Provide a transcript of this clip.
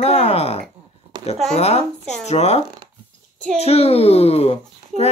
Clock. The clock struck two.